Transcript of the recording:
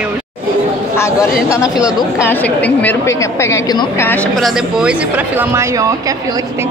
Agora a gente tá na fila do caixa, que tem que primeiro pegar aqui no caixa pra depois ir pra fila maior, que é a fila que tem.